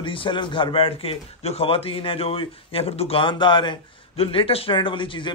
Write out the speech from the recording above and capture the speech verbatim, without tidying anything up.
Resellers घर बैठ के, जो खवातीन हैं, जो या फिर दुकानदार हैं, जो लेटेस्ट ट्रेंड वाली चीज़ें।